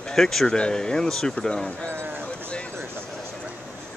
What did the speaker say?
Picture day in the Superdome.